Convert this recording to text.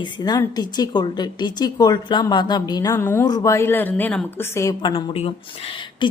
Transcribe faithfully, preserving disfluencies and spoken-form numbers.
தான் டிச்சி கோல்டு. டிச்சி கோல்ட்லாம் பார்த்தோம் அப்படின்னா நூறுரூபாயில இருந்தே நமக்கு சேவ் பண்ண முடியும்.